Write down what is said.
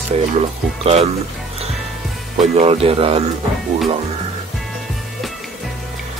Saya melakukan penyolderan ulang.